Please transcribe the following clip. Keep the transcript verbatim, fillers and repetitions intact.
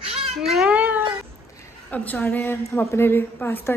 Yeah. अब जा रहे हैं हम अपने लिए पास्ता।